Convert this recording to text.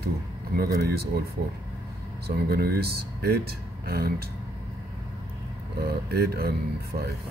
2. I'm not going to use all 4. So I'm going to use 8 and 8 and 5.